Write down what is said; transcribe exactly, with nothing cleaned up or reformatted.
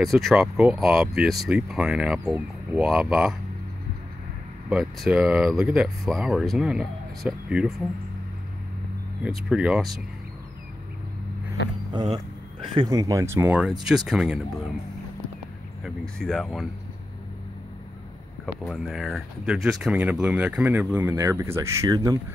It's a tropical, obviously, pineapple guava. But uh, look at that flower, isn't that, is that beautiful? It's pretty awesome. Uh, see if we can find some more. It's just coming into bloom. If you can see that one. A couple in there. They're just coming into bloom. They're coming into bloom in there because I sheared them.